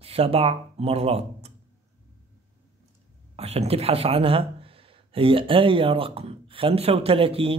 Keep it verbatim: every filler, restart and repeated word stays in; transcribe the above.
سبع مرات. عشان تبحث عنها هي آية رقم خمسة وثلاثين.